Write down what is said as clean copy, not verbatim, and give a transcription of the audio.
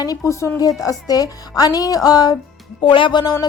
पुसून घेत असते आणि पोळ्या बनवणं.